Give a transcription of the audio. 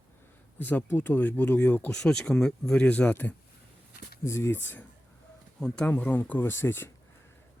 Запуталось, буду його кусочками вирізати звідси. Вон там гронко висить.